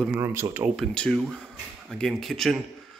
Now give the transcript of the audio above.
Living room, so it's open too. Again, kitchen.